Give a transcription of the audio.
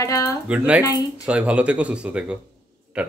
Good night, সবাই ভালো থেকো, সুস্থ থেকো। টাটা।